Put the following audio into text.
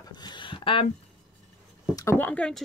And what I'm going to